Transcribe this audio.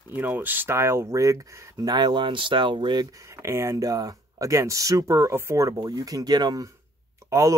you know, style rig, nylon style rig, and again, super affordable. You can get them all